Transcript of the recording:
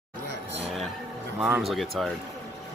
Yeah, my arms will get tired.